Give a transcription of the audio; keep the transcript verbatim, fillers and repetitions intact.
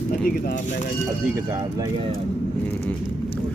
ادھی قطار لے گیا جی۔ ادھی قطار لے گیا یار۔ ہوں ہوں۔